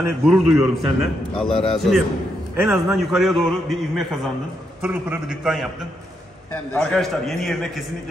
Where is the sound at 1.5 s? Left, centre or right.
Left.